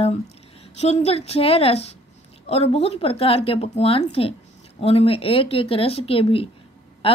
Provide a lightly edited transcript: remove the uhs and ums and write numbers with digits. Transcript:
सुंदर 6 रस और बहुत प्रकार के पकवान थे। उनमें एक एक रस के भी।